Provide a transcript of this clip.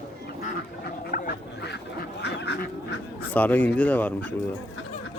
Sarı hindi de varmış burada.